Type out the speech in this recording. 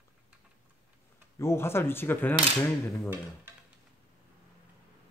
요 화살 위치가 변형이 되는 거예요.